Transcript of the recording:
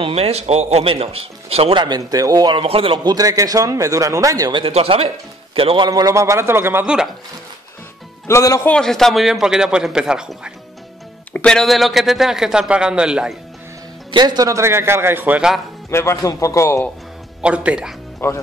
Un mes o menos, seguramente. O a lo mejor de lo cutre que son, me duran un año, vete tú a saber. Que luego a lo mejor lo más barato es lo que más dura. Lo de los juegos está muy bien porque ya puedes empezar a jugar. Pero de lo que te tengas que estar pagando en Live, que esto no traiga carga y juega, me parece un poco hortera.